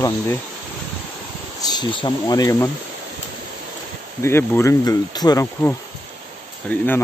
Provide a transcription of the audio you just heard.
Rangde chisam ong·ani gimin. Dike buring dil·tuarangko re·na.